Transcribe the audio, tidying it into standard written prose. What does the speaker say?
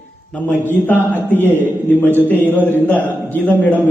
ನಮ್ಮ ಗೀತಾ ಅತ್ತಿಗೆ ನಿಮ್ಮ ಜೊತೆ ಇರೋದ್ರಿಂದ ಗೀತಾ ಮೇಡಮ್.